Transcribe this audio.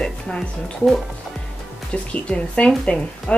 It's nice and taut. Just keep doing the same thing.